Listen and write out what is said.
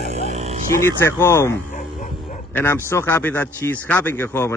She needs a home. And I'm so happy that she's having a home.